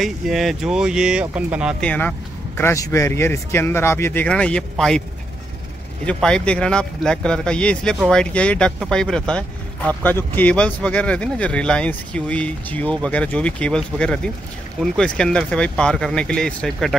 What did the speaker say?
ये जो ये अपन बनाते हैं ना क्रश बैरियर, इसके अंदर आप ये देख रहे हैं ना, ये पाइप, ये जो पाइप देख रहे हैं ना आप ब्लैक कलर का, ये इसलिए प्रोवाइड किया है, ये डक्ट पाइप रहता है आपका। जो केबल्स वगैरह रहती है ना, जो रिलायंस की हुई, जियो वगैरह, जो भी केबल्स वगैरह रहती हैं, उनको इसके अंदर से भाई पार करने के लिए इस टाइप का डक्ट।